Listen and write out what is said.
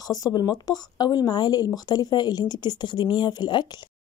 الخاصة بالمطبخ أو المعالق المختلفة اللي انت بتستخدميها في الأكل.